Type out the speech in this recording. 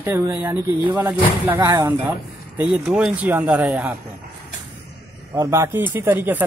हुए, यानी कि ये वाला जो ईंट लगा है अंदर, तो ये 2 इंची अंदर है यहाँ पे, और बाकी इसी तरीके से।